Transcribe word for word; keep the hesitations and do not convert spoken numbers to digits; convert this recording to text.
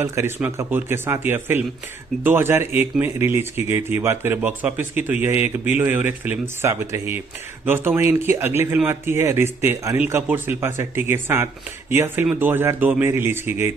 करिश्मा कपूर के साथ यह फिल्म दो हज़ार एक में रिलीज की गई थी। बात करें बॉक्स ऑफिस की तो यह एक below average film साबित रही। दोस्तों वहीं इनकी अगली फिल्म आती है रिश्ते, अनिल कपूर शिल्पा शेट्टी के साथ यह फिल्म दो हज़ार दो में रिलीज की गई।